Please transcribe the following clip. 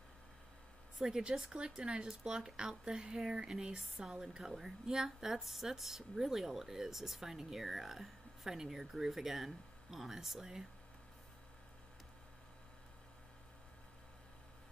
It's like it just clicked and I just block out the hair in a solid color. Yeah, that's really all it is, is finding your groove again, honestly.